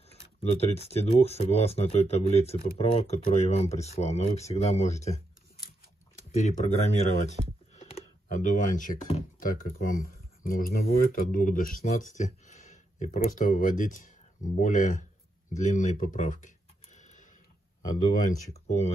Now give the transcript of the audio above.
до 32, согласно той таблице поправок, которую я вам прислал. Но вы всегда можете перепрограммировать одуванчик так, как вам нужно будет, от 2 до 16, и просто вводить более длинные поправки. Одуванчик полностью.